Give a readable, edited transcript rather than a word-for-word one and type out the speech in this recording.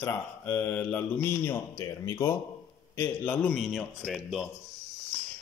Tra l'alluminio termico e l'alluminio freddo.